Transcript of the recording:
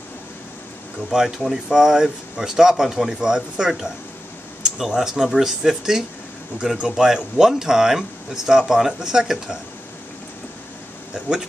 Go by 25, or stop on 25 the third time. The last number is 50. We're going to go by it one time and stop on it the second time. At which